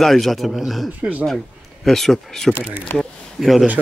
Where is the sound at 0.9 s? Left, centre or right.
Right.